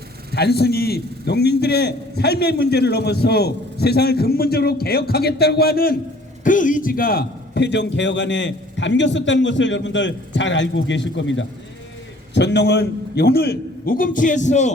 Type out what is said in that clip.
단순히 농민들의 삶의 문제를 넘어서 세상을 근본적으로 개혁하겠다고 하는 그 의지가 폐정개혁안에 담겼었다는 것을 여러분들 잘 알고 계실 겁니다. 전농은 오늘 우금치에서.